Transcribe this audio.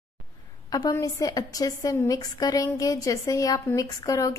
अब हम इसे अच्छे से मिक्स करेंगे। जैसे ही आप मिक्स करोगे